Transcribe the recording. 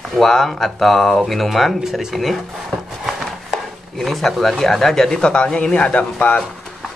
Uang atau minuman bisa di sini. Ini satu lagi ada. Jadi totalnya ini ada 4.